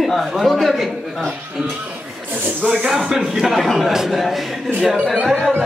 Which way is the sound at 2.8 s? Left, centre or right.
Centre.